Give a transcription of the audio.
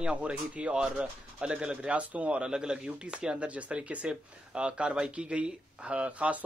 हो रही थी और अलग अलग रियासतों और अलग अलग यूटीज के अंदर जिस तरीके से कार्रवाई की गई, खास।